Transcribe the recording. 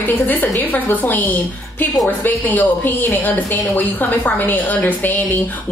Because it's a difference between people respecting your opinion and understanding where you coming from and then understanding